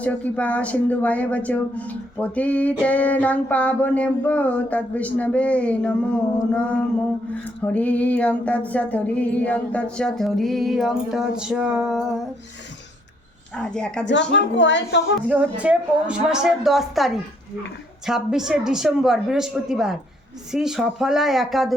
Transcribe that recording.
কৃপা সিন্ধু বায়বচ পতিতেনাং পাবনেভ্য তদ্বিষ্ণবে নমো নমো। হরি অং তৎসৎ, হরি অং তৎসৎ, হরি অং তৎসৎ। আজ একাদশী, আজকে হচ্ছে পৌষ মাসের 10 তারিখ, 26শে ডিসেম্বর, বৃহস্পতিবার, শ্রী সফলা একাদশী।